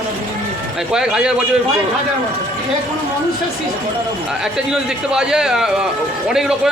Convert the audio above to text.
হ্যাঁ, কয়েক হাজার বছরের। কয়েক হাজার বছর, এ কোনো মনুষ্যের সৃষ্টি। একটা জিনিস দেখতে পাওয়া যায়, অনেক রকমের।